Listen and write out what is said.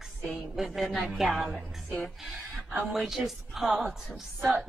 Within a galaxy, and we're just part of such.